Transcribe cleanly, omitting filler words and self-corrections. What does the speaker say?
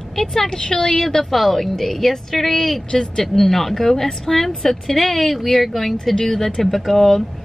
It's actually the following day. Yesterday just did not go as planned, so today we are going to do the typical